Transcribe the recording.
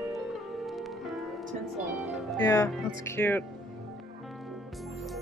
Tinsel. Yeah, that's cute.